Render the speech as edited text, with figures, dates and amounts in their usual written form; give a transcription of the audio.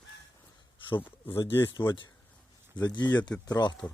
Щоб задіяти трактор.